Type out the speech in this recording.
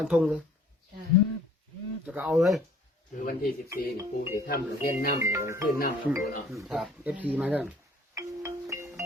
นธงเลย จ้ะ แล้วก็เอาเลย คือวันที่14นี่ปูสิถ้ำเวียนน้ำกลางคืนน้ำนะปูเนาะ ครับ FC มาเด้อ